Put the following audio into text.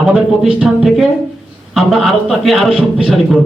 আমাদের প্রতিষ্ঠান থেকে আমরা আরো তাকে আরো শক্তিশালী করব।